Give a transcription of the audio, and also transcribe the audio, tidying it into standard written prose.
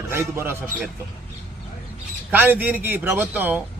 రైతు భరోసా పేరుతో. కానీ దీనికి ప్రభుత్వం